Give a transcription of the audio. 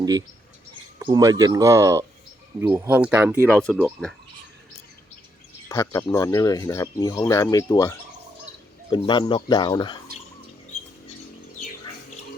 ดี ผู้มาเยือนก็อยู่ห้องตามที่เราสะดวกนะ พักกับนอนได้เลยนะครับ มีห้องน้ำในตัว เป็นบ้านน็อกดาวน์นะ